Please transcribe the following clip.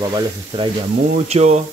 Papá los extraña mucho.